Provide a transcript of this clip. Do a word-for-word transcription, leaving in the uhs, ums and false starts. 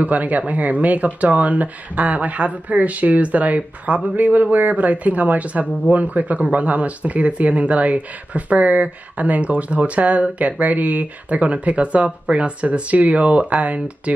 Gonna get my hair and makeup done. Um, I have a pair of shoes that I probably will wear, but I think I might just have one quick look in Brown Thomas just in case I see anything that I prefer, and then go to the hotel, get ready. They're gonna pick us up, bring us to the studio and do